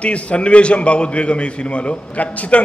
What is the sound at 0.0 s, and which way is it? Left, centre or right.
A man's voice, left.